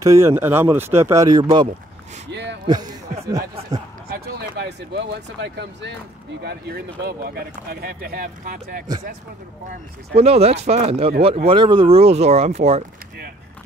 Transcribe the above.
To you, and I'm going to step out of your bubble. Yeah, well, yeah, like I said, I told everybody, I said, well, once somebody comes in, you're in the bubble. I have to have contact, because that's one of the requirements. Well, no, that's fine. Yeah. Whatever the rules are, I'm for it. Yeah.